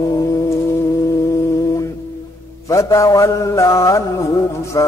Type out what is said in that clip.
فَتَوَلَّ عَنْهُمْ.